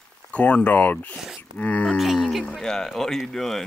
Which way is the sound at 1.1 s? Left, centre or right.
Centre.